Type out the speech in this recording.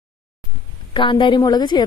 കാന്താരി മുളക്.